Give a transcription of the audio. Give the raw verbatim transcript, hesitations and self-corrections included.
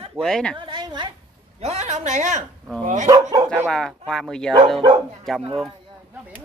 Quế nè. Rồi, cá ba hoa mười giờ luôn, trồng luôn.